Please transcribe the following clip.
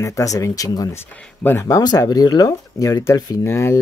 Neta se ven chingones. Bueno, vamos a abrirlo y ahorita al final.